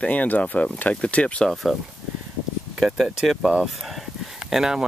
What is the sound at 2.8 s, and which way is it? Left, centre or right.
Speech, centre.